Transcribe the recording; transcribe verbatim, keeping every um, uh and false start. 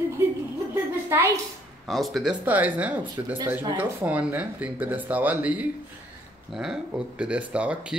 Pedestais? Ah, os pedestais, né? Os pedestais de microfone, né? Tem um pedestal ali, né? Outro pedestal aqui.